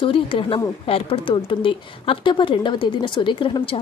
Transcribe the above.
సూర్యగ్రహణము ఏర్పడుతూ ఉంటుంది. అక్టోబర్ 2వ తేదీన సూర్యగ్రహణం.